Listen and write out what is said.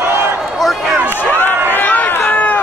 Work him!